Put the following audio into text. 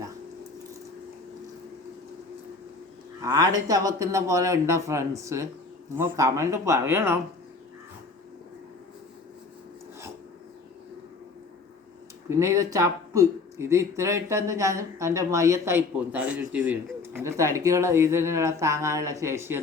ആട് ചവക്കുന്ന പോലെ ഉണ്ടോ ഫ്രണ്ട്സ്? നിങ്ങൾ കമൻറ്റ് പറയണം. പിന്നെ ഇത് ചപ്പ്, ഇത് ഇത്ര ഇട്ടെന്ന് ഞാൻ എന്റെ മയ്യത്തായി പോകും, തല ചുറ്റി വീഴും. എന്റെ തടിക്കുള്ള ഇതിനുള്ള താങ്ങാനുള്ള ശേഷി.